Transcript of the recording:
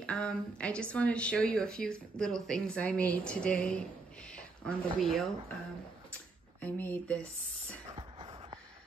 I just wanted to show you a few little things I made today on the wheel. I made this.